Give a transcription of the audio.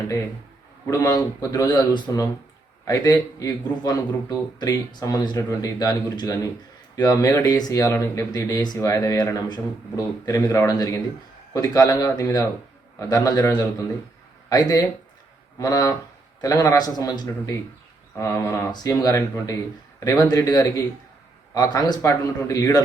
అంటే ఇప్పుడు మనం కొద్ది రోజులుగా చూస్తున్నాం. అయితే ఈ గ్రూప్ 1, గ్రూప్ 2, 3 సంబంధించినటువంటి దాని గురించి కానీ, ఇక మెగా డిఎస్సి ఇవ్వాలని లేకపోతే ఈ డిఎస్సి వాయిదా వేయాలనే అంశం ఇప్పుడు తెర మీకు రావడం జరిగింది. కొద్ది కాలంగా దీని మీద ధర్నాలు జరగడం జరుగుతుంది. అయితే మన తెలంగాణ రాష్ట్రం సంబంధించినటువంటి మన సీఎం గారైనటువంటి రేవంత్ రెడ్డి గారికి ఆ కాంగ్రెస్ పార్టీ ఉన్నటువంటి లీడర్.